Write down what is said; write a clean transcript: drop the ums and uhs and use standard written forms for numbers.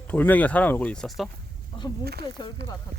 돌멩이에 사람 얼굴이 있었어? 뭉크의 절규 같았다.